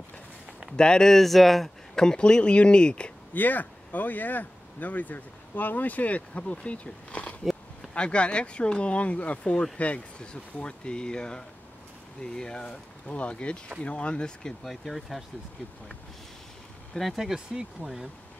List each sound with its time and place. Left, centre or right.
0.7 s speech: centre
3.3 s speech: left; by 14.5 s centre
14.6 s speech: centre
17.0 s speech: centre